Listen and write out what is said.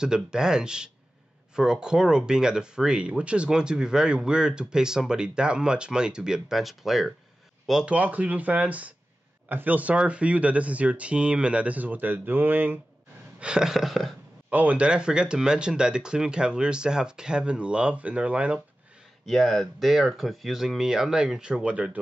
To the bench for Okoro being at the free, which is going to be very weird to pay somebody that much money to be a bench player. Well, to all Cleveland fans, I feel sorry for you that this is your team and that this is what they're doing. Oh, and did I forget to mention that the Cleveland Cavaliers still have Kevin Love in their lineup? Yeah, they are confusing me. I'm not even sure what they're doing.